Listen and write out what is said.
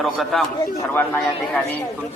सर्वप्रथम सर्वांना या ठिकाणी.